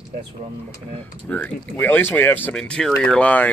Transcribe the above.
That's what I'm looking at. At least we have some interior lines.